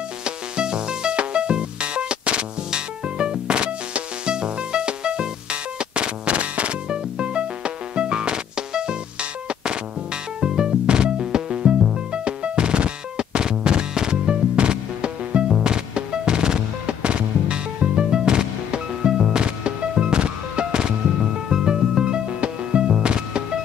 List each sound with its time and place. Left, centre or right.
0.2 s music: right